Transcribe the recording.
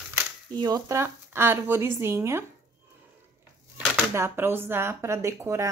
E outra arvorezinha que dá pra usar pra decorar.